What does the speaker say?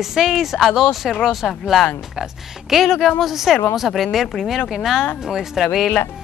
6 a 12 rosas blancas. ¿Qué es lo que vamos a hacer? Vamos a prender primero que nada nuestra vela.